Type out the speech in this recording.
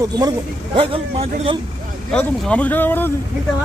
तुम्हारे को चल मार्केट चल। अरे तुम खामोश क्या कर रहे हो?